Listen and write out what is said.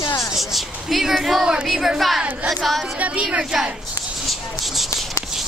Beaver 4, Beaver 5, let's watch the Beaver drive.